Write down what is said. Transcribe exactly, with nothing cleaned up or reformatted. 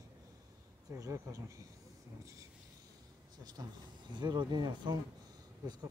To już lekarz musi zobaczyć. Coś tam zwyrodnienia są.